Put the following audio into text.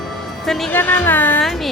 ตัวนี้ก็น่ารักนี่